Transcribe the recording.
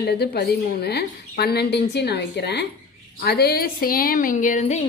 அல்லது 13, 12 இன்ச்சு நான் வைக்கிறேன். அதே சேம் இங்கேருந்து.